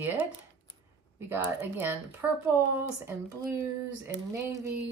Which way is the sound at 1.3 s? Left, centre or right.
Centre.